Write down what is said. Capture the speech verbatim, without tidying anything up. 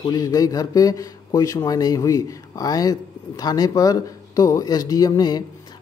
Police गई घर पे, कोई सुनवाई नहीं हुई। आए थाने पर तो S D M ने।